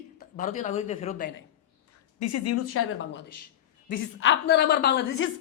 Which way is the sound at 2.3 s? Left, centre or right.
Left.